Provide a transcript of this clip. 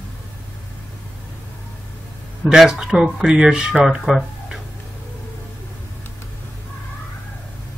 Desktop create shortcut.